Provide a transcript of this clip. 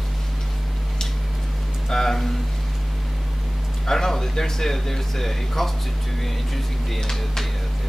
I don't know. There's a cost to introducing the